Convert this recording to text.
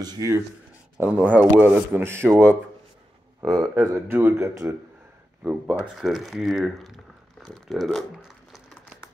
Here. I don't know how well that's going to show up as I do it. Got the little box cut here. Cut that up.